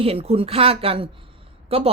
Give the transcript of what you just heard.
เห็นคุณค่ากัน ก็บอก